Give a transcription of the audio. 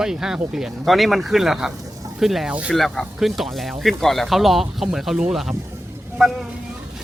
ก็อีก5-6เหรียญ ตอนนี้มันขึ้นแล้วครับ ขึ้นแล้ว ขึ้นแล้วครับ ขึ้นก่อนแล้ว ขึ้นก่อนแล้ว เขารอเขาเหมือนเขารู้เหรอครับ มัน